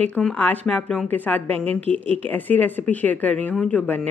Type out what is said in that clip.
आज मैं आप लोगों के साथ बैंगन की एक ऐसी रेसिपी शेयर कर रही हूँ जो बनने।